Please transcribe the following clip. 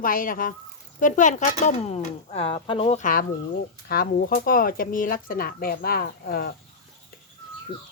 ไว้นะคะ เพื่อนๆเขาต้ม พะโล้ขาหมู ขาหมูเขาก็จะมีลักษณะแบบว่า